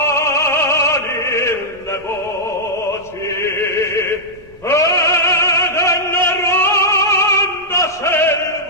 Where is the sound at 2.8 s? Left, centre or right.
Left.